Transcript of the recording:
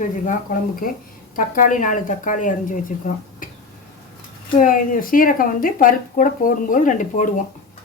வச்சுருக்கோம் குழம்புக்கு. தக்காளி 4 தக்காளி அரிஞ்சு வச்சுருக்கோம். இப்போ இது சீரகம் வந்து பருப்பு கூட போடும்போது 2 போடுவோம்.